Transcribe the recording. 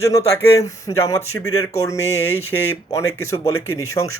জন্য তাকে জামাত শিবিরের কর্মী এই সেই অনেক কিছু বলে কি নৃশংস।